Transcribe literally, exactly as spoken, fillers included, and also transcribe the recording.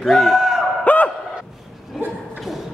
Greet.